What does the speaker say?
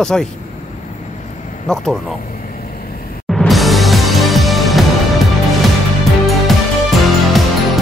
Soy nocturno.